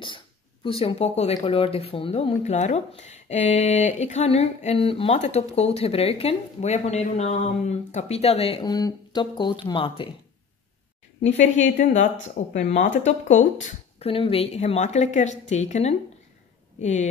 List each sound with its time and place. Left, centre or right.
0.7 s speech: left
11.2 s speech: left